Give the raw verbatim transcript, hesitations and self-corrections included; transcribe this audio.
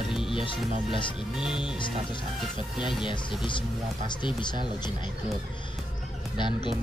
Dari i O S lima belas ini status activate-nya yes, jadi semua pasti bisa login iCloud. Dan kelemahan